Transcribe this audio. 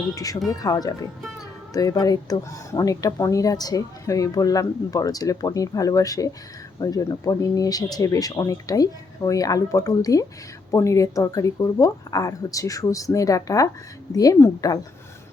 রুটির সঙ্গে খাওয়া যাবে। তো এবারে তো অনেকটা পনির আছে, ওই বললাম বড় ছেলে পনির ভালোবাসে, ওই জন্য পনির নিয়ে এসেছে বেশ অনেকটাই। ওই আলু পটল দিয়ে পনিরের তরকারি করব, আর হচ্ছে সজনে ডাঁটা দিয়ে মুগ ডাল।